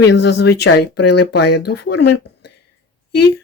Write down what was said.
Він зазвичай прилипає до форми і